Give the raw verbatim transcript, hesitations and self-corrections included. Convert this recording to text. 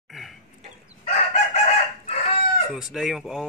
សួស្តីបងប្អូន។